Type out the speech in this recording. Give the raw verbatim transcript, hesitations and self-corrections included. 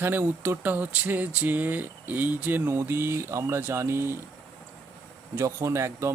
এখানে উত্তরটা হচ্ছে যে এই যে নদী আমরা জানি যখন একদম।